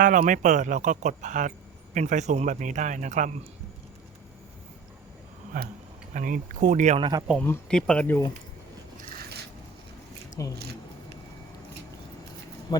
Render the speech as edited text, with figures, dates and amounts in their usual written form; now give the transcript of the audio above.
ถ้าเราไม่เปิดเราก็กดพาร์ทเป็นไฟสูงแบบนี้ได้นะครับ อันนี้คู่เดียวนะครับผมที่เปิดอยู่ นี่ มา